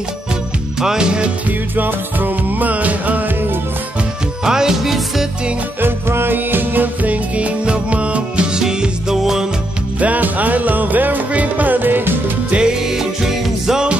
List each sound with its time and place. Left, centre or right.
0.7 s music: centre
1.8 s music: right
4.5 s music: centre
5.8 s music: right
8.5 s music: centre
9.9 s music: right
12.4 s music: centre